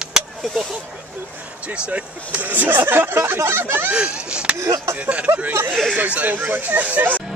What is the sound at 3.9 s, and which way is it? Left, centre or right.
Speech, centre.